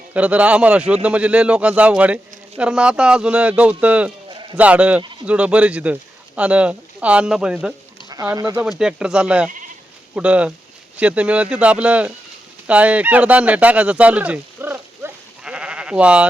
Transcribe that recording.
खरं तर आम्हाला शोधणं म्हणजे लय लोकांचं अवघड आहे, कारण आता अजून गवत झाडं जुडं बरेच इथं आणि अन्न पण इथं, अन्नाचा पण ट्रॅक्टर चाललाय. कुठं शेत मिळेल तिथं आपलं काय कडधान्य टाकायचं चालूच आहे. वा.